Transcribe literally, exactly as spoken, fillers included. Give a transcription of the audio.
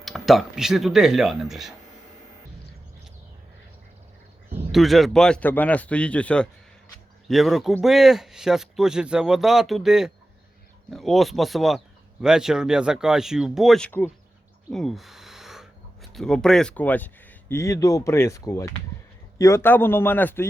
Так, пішли туди, глянемо же ж. Тут же ж, бачите, в мене стоїть ось о єврокуби, зараз точиться вода туди, осмосова. Вечором я закачую в бочку, ну, в оприскувач, і їду оприскувати. І отам воно в мене стоїть.